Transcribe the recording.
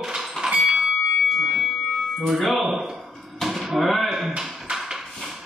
Here we go. All right.